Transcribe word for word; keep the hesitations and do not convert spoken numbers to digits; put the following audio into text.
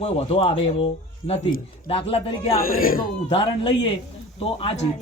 કોઈ વધો આવે એવો નથી. દાખલા તરીકે આપણે એક ઉદાહરણ લઈએ તો આ.